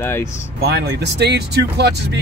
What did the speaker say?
Nice. Finally, the stage 2 clutch is being